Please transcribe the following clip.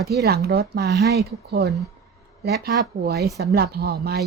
ที่หลังรถมาให้ทุกคน และผ้าผวยสำหรับห่อไม้